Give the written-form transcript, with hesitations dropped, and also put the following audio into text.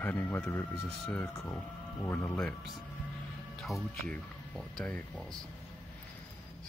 Depending whether it was a circle or an ellipse, told you what day it was.